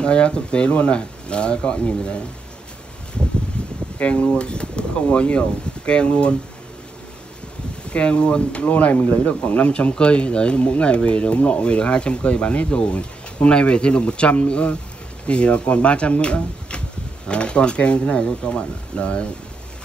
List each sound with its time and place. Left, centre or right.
0.0 s speech: left
4.0 s speech: left
7.9 s speech: left